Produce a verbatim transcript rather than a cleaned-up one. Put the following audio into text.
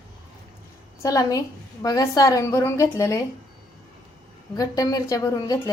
चला मी बघा सारण भरून घेतलेलं आहे, घट्ट मिरच्या भरून घेतल्या.